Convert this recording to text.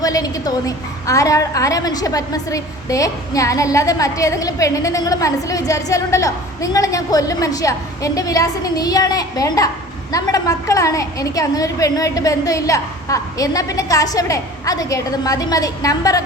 പോലെ എനിക്ക് തോന്നി. ആരാ മനുഷ്യ പത്മശ്രീ? ദേ, ഞാനല്ലാതെ മറ്റേതെങ്കിലും പെണ്ണിനെ നിങ്ങൾ മനസ്സിൽ വിചാരിച്ചാലുണ്ടല്ലോ നിങ്ങളെ ഞാൻ കൊല്ലും മനുഷ്യ. എന്റെ വിലാസിനി നീയാണേ. വേണ്ട, നമ്മുടെ മക്കളാണ്. എനിക്ക് അങ്ങനെ ഒരു പെണ്ണുമായിട്ട് ബന്ധമില്ല. ആ, എന്നാ പിന്നെ കാശെവിടെ? അത് കേട്ടത് മതി മതി, നമ്പറൊക്കെ.